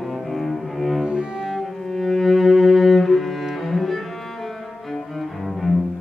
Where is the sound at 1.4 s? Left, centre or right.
Centre.